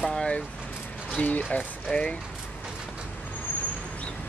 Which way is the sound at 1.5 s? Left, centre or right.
Left.